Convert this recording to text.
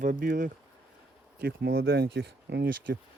Два білих, таких молоденьких, ну ніжки.